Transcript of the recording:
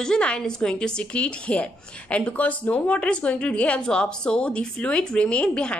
Ion is going to secrete here, and because no water is going to reabsorb, so the fluid remain behind.